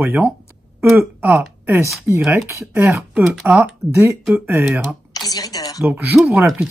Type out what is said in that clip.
Voyant. EASY READER. Donc j'ouvre l'appli.